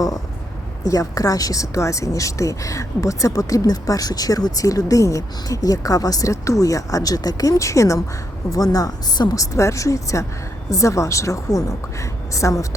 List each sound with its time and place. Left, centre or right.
0.9 s a woman's voice: left